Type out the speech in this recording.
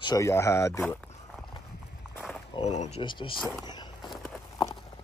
Show y'all how I do it. Hold on just a second.